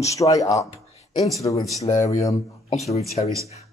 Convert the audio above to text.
Straight up into the roof solarium, onto the roof terrace.